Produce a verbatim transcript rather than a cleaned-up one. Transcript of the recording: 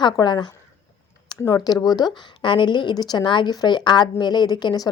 ಹಾಕೊಳ್ಳೋಣ. ನೋಡ್ತಿರ್ಬೋದು, ನಾನಿಲ್ಲಿ ಇದು ಚೆನ್ನಾಗಿ ಫ್ರೈ ಆದಮೇಲೆ ಇದಕ್ಕೇನೆ ಸ್ವಲ್ಪ.